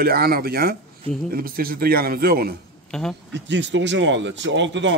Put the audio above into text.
Aniq degan. Endi biz tekshirtirganimiz yo'q uni. Ikkinchi tug'ishini oldi. Tishi 6 dona.